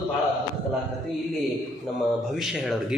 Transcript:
ಭಾಳ ಅದ್ಭುತ ಕಲಾಕೃತಿ. ಇಲ್ಲಿ ನಮ್ಮ ಭವಿಷ್ಯ ಹೇಳೋರು.